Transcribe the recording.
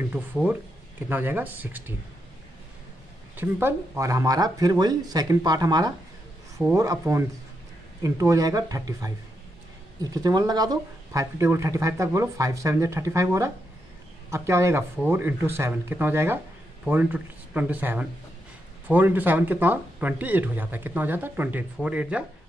Into 4 कितना हो जाएगा 16, सिंपल। और हमारा फिर वही सेकंड पार्ट हमारा 4 अपॉन इंटू हो जाएगा 35, एक के 1 लगा दो, 5 की टेबल 35 तक बोलो, 5 7 35 हो रहा है। अब क्या हो जाएगा 4 इंटू 7 कितना हो जाएगा, 4 इंटू 27, 4 इंटू 7 कितना 28 हो जाता है, कितना हो जाता है 28, 4 8 जा।